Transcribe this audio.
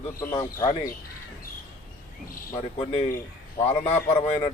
చెందుతున్నాం. కానీ మరి కొన్ని పాలనాపరమైన.